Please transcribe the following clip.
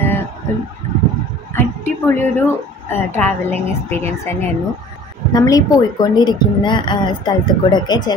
അടിപൊളിയൊരു travelling experience തന്നെയായിരുന്നു. നമ്മളീ പോയിക്കൊണ്ടിരിക്കുന്ന സ്ഥലത്ത് കൂടെയൊക്കെ ചില.